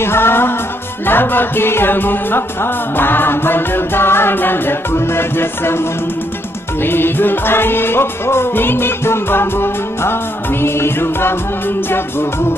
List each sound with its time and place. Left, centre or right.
0.0 s music: left
6.8 s music: left